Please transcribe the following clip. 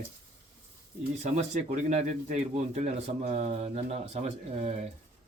ಈ ಸಮಸ್ಯೆ ಕೊಡಗಿನಾದ್ಯಂತ ಇರ್ಬೋದು ಅಂತೇಳಿ ನನ್ನ ಸಮಸ್ಯೆ.